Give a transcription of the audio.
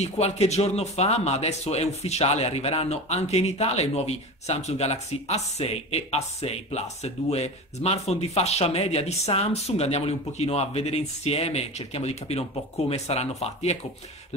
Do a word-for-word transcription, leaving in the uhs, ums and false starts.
Qualche giorno fa, ma adesso è ufficiale, arriveranno anche in Italia i nuovi Samsung Galaxy A sei e A sei Plus, due smartphone di fascia media di Samsung. Andiamoli un pochino a vedere insieme, cerchiamo di capire un po' come saranno fatti. Ecco,